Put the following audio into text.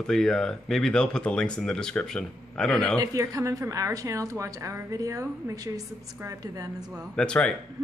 Maybe they'll put the links in the description. I don't know. If you're coming from our channel to watch our video, make sure you subscribe to them as well. That's right.